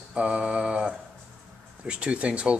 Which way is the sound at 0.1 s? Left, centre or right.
Right.